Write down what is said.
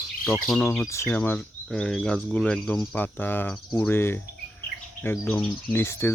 তখনও হচ্ছে আমার গাছগুলো একদম পাতা পুড়ে একদম নিস্তেজ।